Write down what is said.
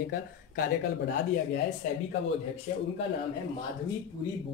का कार्यकाल बढ़ा दिया गया है। सेबी का वो अध्यक्ष है, उनका नाम है माधवी पुरी।